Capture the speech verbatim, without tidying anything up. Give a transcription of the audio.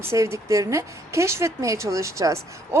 Sevdiklerini keşfetmeye çalışacağız. O